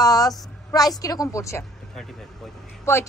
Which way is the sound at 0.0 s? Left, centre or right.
Left.